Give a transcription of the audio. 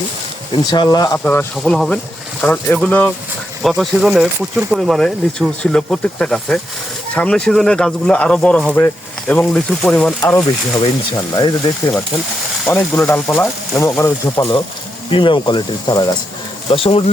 ইনশাআল্লাহ আপনারা সফল হবেন, কারণ এগুলো গত সিজনে প্রচুর পরিমাণে লিচু ছিল প্রত্যেকটা গাছে। সামনের সিজনে গাছগুলো আরও বড় হবে এবং লিচুর পরিমাণ আরও বেশি হবে ইনশাআল্লাহ। এই যে দেখতে পাচ্ছেন অনেকগুলো ডালপালা এবং অনেক ঝোপালো প্রিমিয়াম কোয়ালিটির চারা গাছ। দর্শক।